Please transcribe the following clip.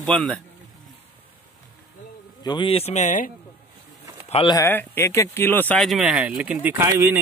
बंद है। जो भी इसमें फल है 1-1 किलो साइज में है, लेकिन दिखाई भी नहीं।